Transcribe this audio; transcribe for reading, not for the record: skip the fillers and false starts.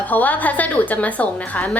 เพราะว่าพัสดุจะมาส่งนะคะ